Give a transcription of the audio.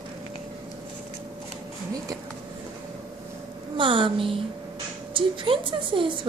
Here we go. Mommy, do princesses